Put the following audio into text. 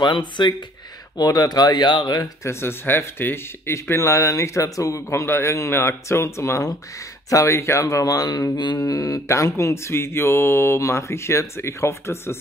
Wurde 3 Jahre, das ist heftig. Ich bin leider nicht dazu gekommen, da irgendeine Aktion zu machen. Jetzt habe ich einfach mal ein Dankungsvideo, mache ich jetzt. Ich hoffe, das ist